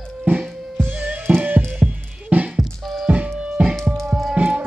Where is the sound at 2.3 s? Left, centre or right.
Right.